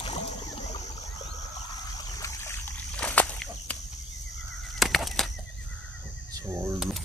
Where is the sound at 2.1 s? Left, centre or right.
Centre.